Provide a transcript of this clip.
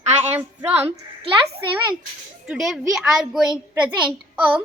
I am from class 7. Today we are going present a